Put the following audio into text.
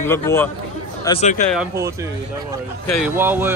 Look what. That's okay, I'm poor too, don't worry. Okay, while we're